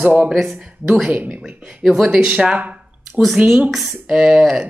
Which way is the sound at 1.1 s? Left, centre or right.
Right.